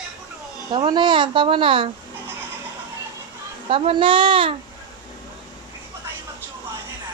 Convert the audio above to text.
Tama na yan, tama na. Tama na.